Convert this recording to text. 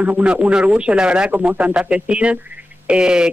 Un orgullo, la verdad, como santafesina.